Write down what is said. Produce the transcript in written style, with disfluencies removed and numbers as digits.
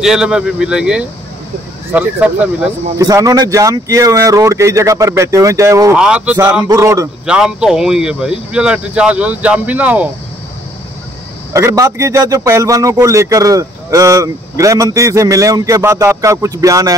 Jail में भी मिलेंगे, सबसे मिलेंगे। किसानों ने जाम किए हुए हैं रोड, कई जगह पर बैठे हुए हैं, चाहे वो हाँ, तो सहारनपुर रोड। जाम तो होंगे भाई, लाठीचार्ज हो जाम भी ना हो। अगर बात की जाए जो पहलवानों को लेकर गृह मंत्री से मिले, उनके बाद आपका कुछ बयान है?